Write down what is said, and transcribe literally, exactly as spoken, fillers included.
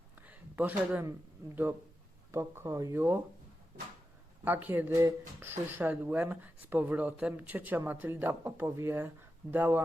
Poszedłem do pokoju, a kiedy przyszedłem z powrotem, ciocia Matylda opowiadała.